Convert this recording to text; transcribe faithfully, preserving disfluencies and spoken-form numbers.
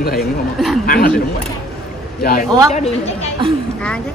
Hiền đúng không? Thắng là thì đúng rồi. Trời. Ủa? À.